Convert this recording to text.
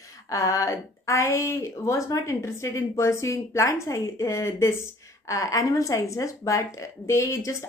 I was not interested in pursuing plant science, this animal sciences, but they just